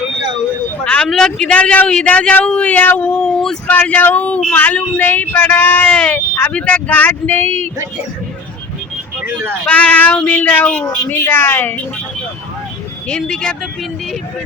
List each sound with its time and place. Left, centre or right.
1.0 s speech: centre
1.5 s a man's voice: left
3.2 s speech: centre
3.7 s a man's voice: left
6.0 s a man's voice: left
9.6 s a man's voice: left
10.8 s speech: left
11.1 s speech: left
13.1 s speech: centre